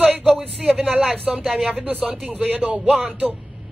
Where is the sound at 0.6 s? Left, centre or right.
Centre.